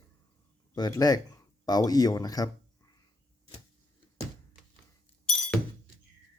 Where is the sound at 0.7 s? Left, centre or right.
Centre.